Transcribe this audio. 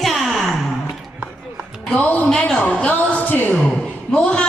Gold medal goes to Mohamed.